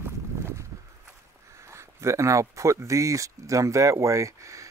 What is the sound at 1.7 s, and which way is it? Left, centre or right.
Speech, right.